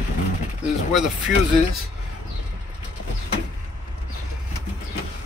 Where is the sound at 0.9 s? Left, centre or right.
Centre.